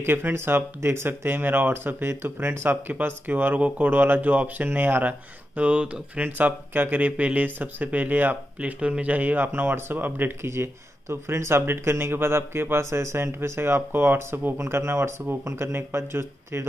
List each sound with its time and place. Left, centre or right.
0.0 s speech: right
5.6 s speech: centre; by 16.6 s right